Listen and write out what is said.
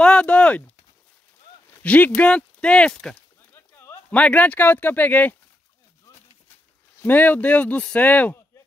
Ô, doido! Gigantesca! Mais grande que a outra que eu peguei. Meu Deus do céu!